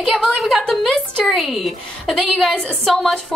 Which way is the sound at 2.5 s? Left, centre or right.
Centre.